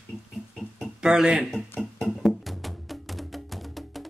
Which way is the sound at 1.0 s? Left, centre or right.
Centre.